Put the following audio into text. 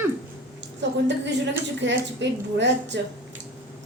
তখন থেকে কিছু না কিছু খেয়ে যাচ্ছি, পেট ভরে যাচ্ছে।